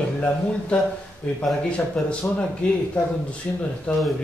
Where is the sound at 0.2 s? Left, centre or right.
Centre.